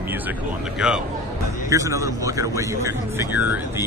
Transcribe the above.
Music on the go. Here's another look at a way you can configure the